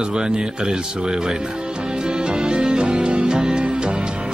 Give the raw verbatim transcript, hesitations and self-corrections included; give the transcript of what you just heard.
Название «Рельсовая война».